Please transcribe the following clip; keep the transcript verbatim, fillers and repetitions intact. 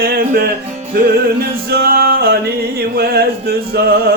Me tu nizani wez duzani.